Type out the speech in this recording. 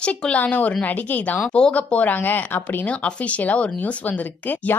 சர்ச்சைக்குள்ளான ஒரு நடிகை தான் போக போறாங்க அப்படின்னு அபிஷியலா ஒரு நியூஸ் வந்திருக்கு.